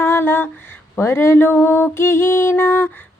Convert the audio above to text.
आला. परलोकीही ना.